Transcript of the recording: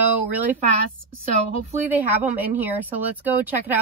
Really fast. So hopefully they have them in here. So let's go check it out.